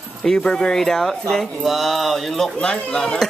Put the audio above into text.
Are you Burberry'd out today? Wow, you look nice, Lana.